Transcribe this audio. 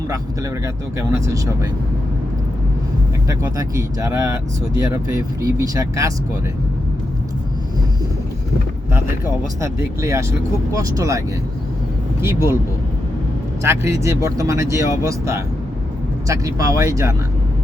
রহমতুল্লাহ বরকাত। কেমন আছেন সবাই? একটা কথা কি, যারা সৌদি আরবে ফ্রি ভিসা কাজ করে তাদেরকে অবস্থা দেখলে আসলে খুব কষ্ট লাগে। কি বলবো, চাকরির যে বর্তমানে যে অবস্থা, চাকরি পাওয়াই জানা।